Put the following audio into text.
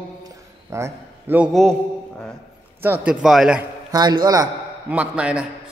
Đấy, logo. Đấy, rất là tuyệt vời này. Hai nữa là mặt này này.